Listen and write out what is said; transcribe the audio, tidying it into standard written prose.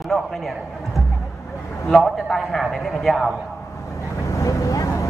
นอกเลยเนี่ย ร้อนจะตายห่าแต่เรียกกันยาว